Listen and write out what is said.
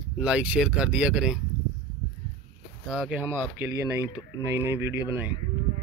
Like share कर दिया करें ताकि हम आपके लिए नई नई नई वीडियो बनाएं।